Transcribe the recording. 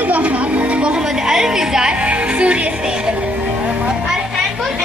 Wahab, Muhammad Al Mizar, Surya Snehan. Our handball.